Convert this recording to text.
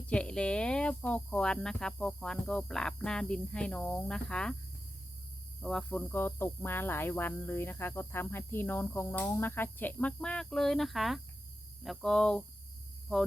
เจะแล้วพ่อควานนะคะพ่อควานก็ปราบหน้าดินให้น้องนะคะ เพราะว่าฝนก็ตกมาหลายวันเลยนะคะ ก็ทำให้ที่นอนของน้องนะคะแฉะมากๆเลยนะคะ แล้วก็ พอ